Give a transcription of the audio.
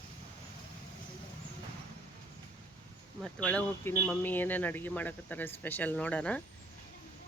ಮತ್ತು ಒಳಗೆ ಹೋಗ್ತೀನಿ, ಮಮ್ಮಿ ಏನೇನು ಅಡುಗೆ ಮಾಡಕತ್ತಾರೆ ಸ್ಪೆಷಲ್ ನೋಡೋಣ.